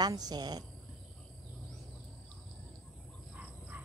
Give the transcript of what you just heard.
Sunset.